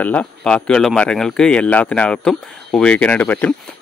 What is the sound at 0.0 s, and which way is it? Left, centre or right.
Speech, left.